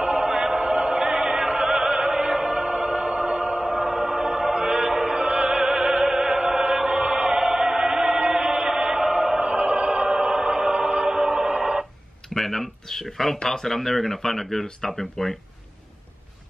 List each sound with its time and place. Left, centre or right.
0.0 s music: centre
1.7 s opera: centre
3.2 s music: right
3.5 s music: centre
5.2 s opera: right
6.7 s chant: right
7.1 s choir: centre
9.4 s music: right
12.4 s a sound: centre
13.0 s speech: centre